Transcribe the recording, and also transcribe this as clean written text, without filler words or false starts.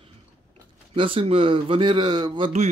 Nassim, wat doe je?